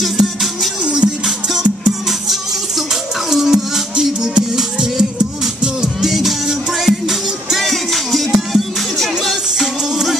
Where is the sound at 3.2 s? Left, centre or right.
Centre.